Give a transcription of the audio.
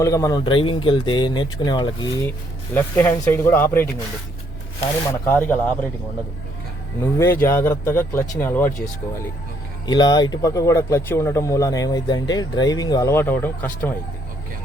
మామూలుగా మనం డ్రైవింగ్కి వెళ్తే నేర్చుకునే వాళ్ళకి left hand side కూడా ఆపరేటింగ్ ఉంటుంది, కానీ మన కారుకి అలా ఆపరేటింగ్ ఉండదు. నువ్వే జాగ్రత్తగా క్లచ్ని అలవాటు చేసుకోవాలి. ఇలా ఇటుపక్క కూడా క్లచ్ ఉండటం మూలాన ఏమైందంటే డ్రైవింగ్ అలవాటు అవ్వడం కష్టమైంది.